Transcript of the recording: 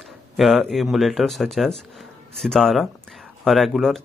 emulator such as Sitara. A regular.